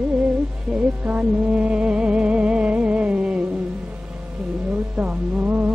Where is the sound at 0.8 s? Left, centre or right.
Right.